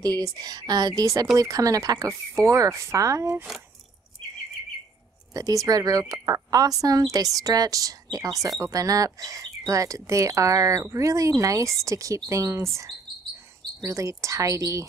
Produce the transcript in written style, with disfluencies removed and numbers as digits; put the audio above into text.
These I believe come in a pack of 4 or 5. But these Redrope are awesome. They stretch, they also open up, but they are really nice to keep things really tidy.